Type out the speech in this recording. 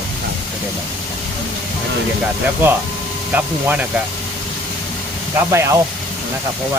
ตัวเดียวกัน ตัวเดียวกัน แล้วก็กลับหัวนะก็ กลับไปเอานะครับ เพราะว่า